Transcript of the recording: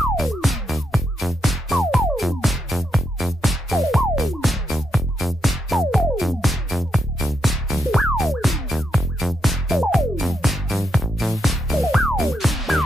(no speech)